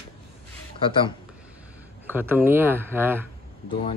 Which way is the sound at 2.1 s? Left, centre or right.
Centre.